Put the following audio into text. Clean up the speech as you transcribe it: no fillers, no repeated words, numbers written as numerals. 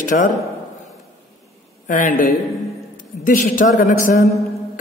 Star, and this star connection.